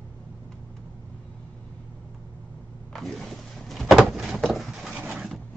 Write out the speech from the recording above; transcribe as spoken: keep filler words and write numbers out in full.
Yeah.